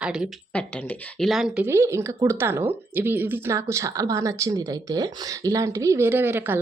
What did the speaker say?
అడిగి పెట్టండి. ఇలాంటివి ఇంకా కుడతాను. ఇది నాకు చాలా బాగా నచ్చింది ఇదైతే. ఇలాంటివి వేరే వేరే కలర్.